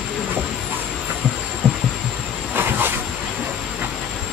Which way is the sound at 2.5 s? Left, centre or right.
Right.